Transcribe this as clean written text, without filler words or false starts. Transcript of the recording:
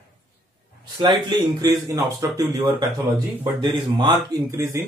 Slightly increase in obstructive liver pathology, but there is marked increase in